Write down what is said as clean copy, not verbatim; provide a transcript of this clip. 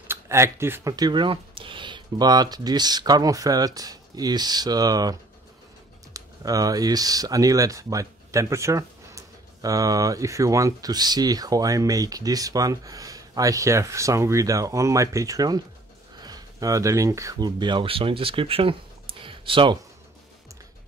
Active material, but this carbon felt is annealed by temperature. If you want to see how I make this one, I have some video on my Patreon. The link will be also in description. So.